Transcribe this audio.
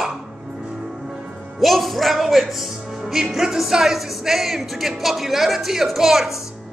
Wolframowitz! He Briticized his name to get popularity, of course.